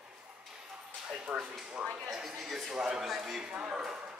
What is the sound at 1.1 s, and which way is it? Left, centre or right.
Speech, right.